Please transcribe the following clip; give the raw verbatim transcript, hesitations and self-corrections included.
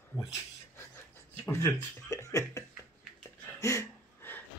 Ой, блядь.